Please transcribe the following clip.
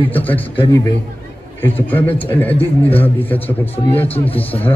منطقة الكاريبي، حيث قامت العديد منها بفتح قنصليات في الصحراء.